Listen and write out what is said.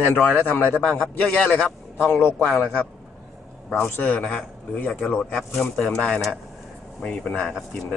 Android แล้วทำอะไรได้บ้างครับ เยอะแยะเลยครับ ท่องโลกกว้างแล้วครับ เบราว์เซอร์นะฮะ หรืออยากจะโหลดแอปเพิ่มเติมได้นะฮะ ไม่มีปัญหาครับพิมพ์ได้